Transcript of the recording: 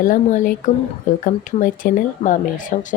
আসসালামু আলাইকুম, welcome to my channel মা মেয়ের সংসার।